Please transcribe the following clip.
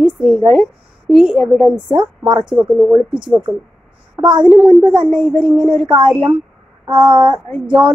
ഈ സ്ത്രീകൾ ഈ എവിഡൻസ് മറച്ചു വെക്കുന്നു, ഒളിപ്പിച്ചു വെക്കുന്നു. അപ്പോൾ അതിനു മുൻപ് തന്നെ ഇവരിങ്ങനെ ഒരു കാര്യം ജോർജ്.